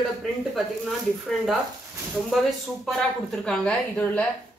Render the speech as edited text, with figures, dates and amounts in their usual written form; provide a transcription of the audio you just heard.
Print பார்த்தீங்கன்னா டிஃப்ரெண்டாக ரொம்பவே சூப்பராக கொடுத்துருக்காங்க. இதோட.